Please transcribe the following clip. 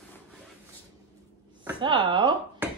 So